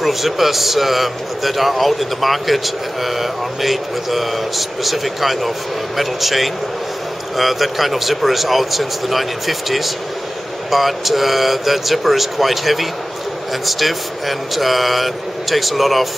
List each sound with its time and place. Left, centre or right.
0.0 s a man's voice: centre